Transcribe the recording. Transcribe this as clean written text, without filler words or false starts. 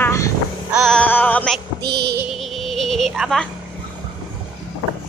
McD apa?